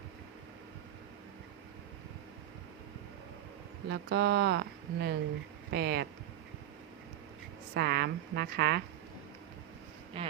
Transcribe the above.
แล้วก็183นะคะ